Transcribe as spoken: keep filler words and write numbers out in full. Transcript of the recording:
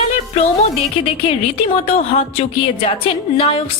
Promo দেখে দেখে রীতিমতো হতচকিয়ে যাচ্ছেন নায়ক।